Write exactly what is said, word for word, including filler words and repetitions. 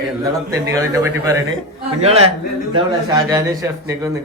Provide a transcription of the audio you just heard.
എന്താണ് തെണ്ടികളെ പറ്റി പറയണേ? കുഞ്ഞോളെ, ഇതവിടെ ഷാജാന് ഷെഫ്നൊക്കെ ഒന്ന്.